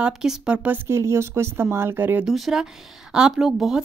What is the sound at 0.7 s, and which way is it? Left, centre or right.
Speech, right.